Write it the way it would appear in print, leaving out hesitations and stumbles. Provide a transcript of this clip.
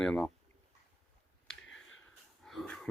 Тканина.